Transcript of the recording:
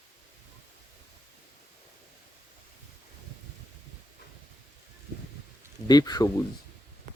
Deep সবুজ।